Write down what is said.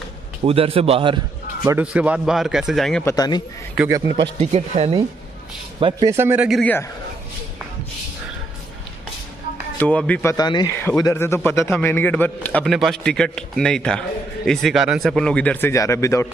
उधर से बाहर, बट उसके बाद बाहर कैसे जाएंगे पता नहीं, क्योंकि अपने पास टिकट है नहीं। भाई पैसा मेरा गिर गया, तो अभी पता नहीं, उधर से तो पता था main gate, but अपने पास टिकट नहीं था, इसी कारण से अपन लोग इधर से जा रहे हैं विदाउट।